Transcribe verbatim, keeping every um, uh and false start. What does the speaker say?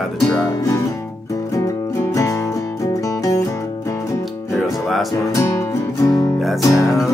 To dry. Here goes the last one. That's how.